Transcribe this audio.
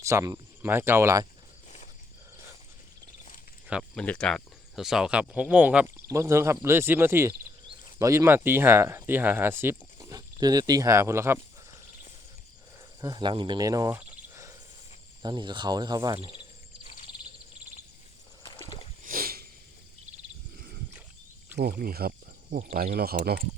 ซ้ำไม้เก่าหลาย ครับบรรยากาศเช้าๆครับ6 โมงครับบ่ถึงครับเหลือ10 นาที เรายินมาตี 5ตี 5:50ตื่นแต่ตี 5พุ่นแล้วครับ ฮะหลังนี้เป็นไงเนาะ หลังนี้ก็เขาเลยครับว่านนี่ โอ้นี่ครับโอ้ปลายังเนาะเขาเนาะ